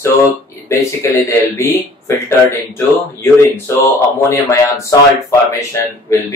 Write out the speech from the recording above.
So basically they will be filtered into urine. So ammonium ion salt formation will be.